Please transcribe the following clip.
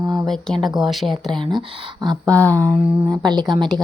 വെക്കേണ്ട ഘോഷയാത്രയാണ്. അപ്പം പള്ളി കമ്മിറ്റി.